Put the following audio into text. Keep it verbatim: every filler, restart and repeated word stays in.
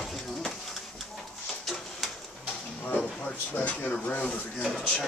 Pile the pipes back in around it again to check.